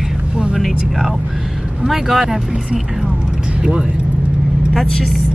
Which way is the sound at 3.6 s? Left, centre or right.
Centre.